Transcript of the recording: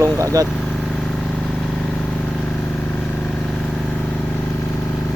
Kaagad.